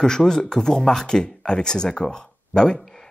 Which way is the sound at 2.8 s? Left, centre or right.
Centre.